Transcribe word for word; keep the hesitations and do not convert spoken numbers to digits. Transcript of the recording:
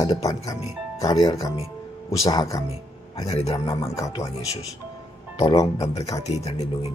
Depan kami, karier kami, usaha kami, hanya di dalam nama Engkau Tuhan Yesus. Tolong dan berkati dan lindungi.